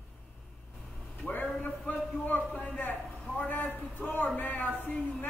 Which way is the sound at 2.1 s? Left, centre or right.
Left.